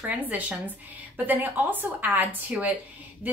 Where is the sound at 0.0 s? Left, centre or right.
Right.